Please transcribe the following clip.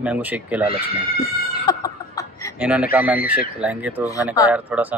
Mango shake के लालच में। इन्होंने कहा मैंगो शेक खिलाएंगे, तो मैंने कहा यार थोड़ा सा।